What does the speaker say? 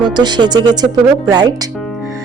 মতো সেজে গেছে পুরো ব্রাইড।